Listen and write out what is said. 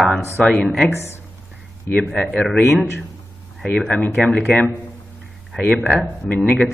عن sine x، يبقى ال range هيبقى من كام لكام؟ هيبقى من negative.